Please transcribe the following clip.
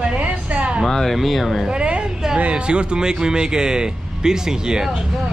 40. Madre mía, man. 40. Man, she wants to make me make a piercing here.